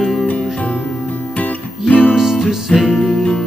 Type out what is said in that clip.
Used to say.